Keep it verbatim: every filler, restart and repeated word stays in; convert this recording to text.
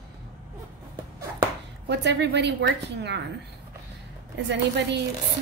What's everybody working on? Is anybody